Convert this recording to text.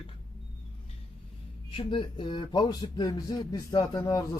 Şimdi power supply'mizi biz zaten arıza